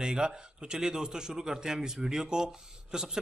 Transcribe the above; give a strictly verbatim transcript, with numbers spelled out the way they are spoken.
रहेगा। तो चलिए दोस्तों शुरू करते हैं हम इस वीडियो को। तो सबसे